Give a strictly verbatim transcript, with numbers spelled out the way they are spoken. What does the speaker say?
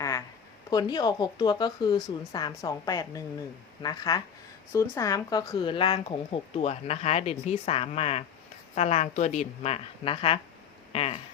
อ่าผลที่ออก หก ตัวก็คือ ศูนย์ สาม สอง แปด หนึ่ง หนึ่ง นะคะ ศูนย์ สาม ก็คือล่างของ หก ตัวนะคะ เด่นที่ สาม มา ตารางตัวเด่นมานะคะ อ่า